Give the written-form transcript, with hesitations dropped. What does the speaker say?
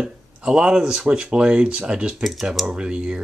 A lot of the switchblades I just picked up over the years.